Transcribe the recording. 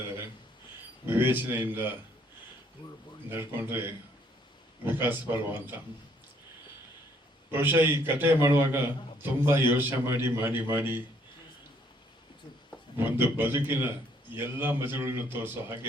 ವಿವೇಚನೆಯಿಂದ ನಡ್ಕೊಂಡ್ರೆ ವಿಕಾಸ ಪರ್ವ ಅಂತ. ಬಹುಶಃ ಈ ಕತೆ ಮಾಡುವಾಗ ತುಂಬ ಯೋಚನೆ ಮಾಡಿ ಮಾಡಿ ಮಾಡಿ ಒಂದು ಬದುಕಿನ ಎಲ್ಲ ಮಜಗಳನ್ನು ತೋರಿಸೋ ಹಾಗೆ.